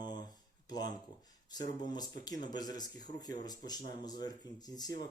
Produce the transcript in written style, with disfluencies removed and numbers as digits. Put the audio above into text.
Планку. Все робимо спокійно, без різких рухів. Розпочинаємо з верхніх кінцівок.